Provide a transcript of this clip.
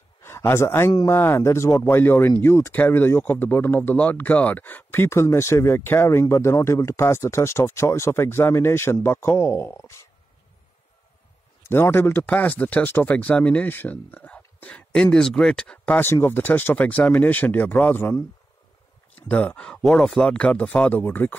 As a young man, that is what, while you're in youth, carry the yoke of the burden of the Lord God. People may say we are carrying, but they're not able to pass the test of choice of examination. Bakor. They're not able to pass the test of examination. In this great passing of the test of examination, dear brethren, the word of Lord God the Father would require.